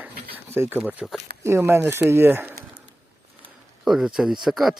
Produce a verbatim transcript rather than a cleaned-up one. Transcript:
Цей кабачок. І у мене ще є, теж це від Сакати.